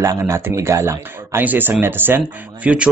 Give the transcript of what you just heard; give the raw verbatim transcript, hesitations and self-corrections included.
Kailangan nating igalang. Ayon sa isang netizen, future